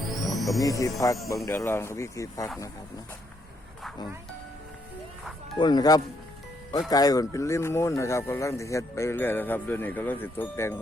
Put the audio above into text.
ก็มีที่พักบางเดี๋ยวเราก็มีที่พักนะครับเนาะ พุ่นครับ ว่าไกลผลเป็นริมมูลนะครับกำลังจะเฮ็ดไปเรื่อยนะครับเดี๋ยวนี้กำลังสิตกแต่ง